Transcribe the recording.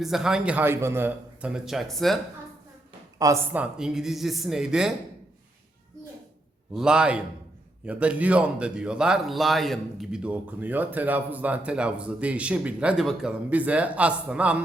Bize hangi hayvanı tanıtacaksın? Aslan. Aslan. İngilizcesi neydi? Lion. Lion. Ya da lion da diyorlar. Lion gibi de okunuyor. Telaffuzdan telaffuza değişebilir. Hadi bakalım, bize aslanı anlat.